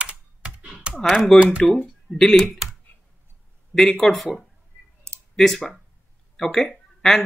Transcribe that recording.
I am going to delete the record 4, this one. Okay, and